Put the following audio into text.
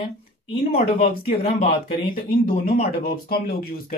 इन modal verbs की अगर हम बात करें तो इन दोनों मॉडल वर्ब्स को हम लोग यूज।